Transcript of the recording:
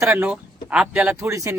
मित्रांनो, आपल्याला थोडीशी.